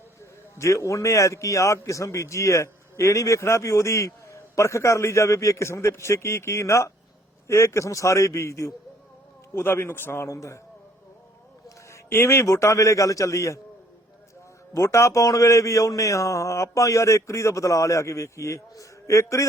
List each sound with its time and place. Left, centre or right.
0.6 s a man's voice: left
11.9 s a man's voice: left
14.7 s a man's voice: left